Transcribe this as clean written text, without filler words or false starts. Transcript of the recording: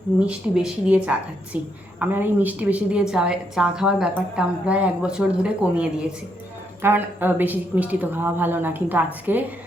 মিষ্টি বেশি দিয়ে চা খাচ্ছি। আমি আর এই মিষ্টি বেশি দিয়ে চা চা খাওয়ার ব্যাপারটা আমি প্রায় এক বছর ধরে কমিয়ে দিয়েছি, কারণ বেশি মিষ্টি তো খাওয়া ভালো না। কিন্তু আজকে